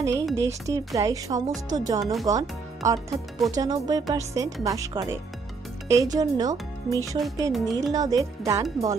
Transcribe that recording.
দেশটির প্রায় সমস্ত জনগণ অর্থাৎ 95% বাস করে। এই জন্য মিশরকে নীল নদের দান বলা।